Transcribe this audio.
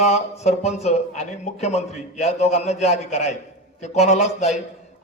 सरपंच आणि मुख्यमंत्री या दोघांना जे अधिकार आहेत ते कोणालाच नाही.